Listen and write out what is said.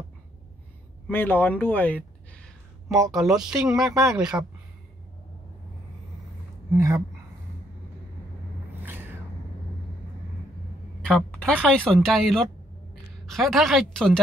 ไม่ร้อนด้วย เหมาะกับรถซิ่งมากๆเลยครับ นะครับ ครับถ้าใครสนใจ